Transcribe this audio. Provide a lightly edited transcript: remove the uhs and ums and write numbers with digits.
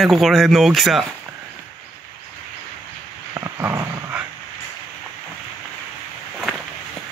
ここら辺の大きさ。